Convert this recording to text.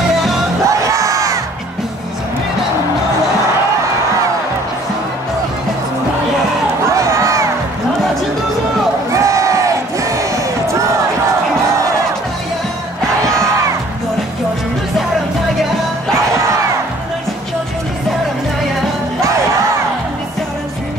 널 아껴주는 사람 나야. 널 지켜주는 사람 나야. 내 사랑.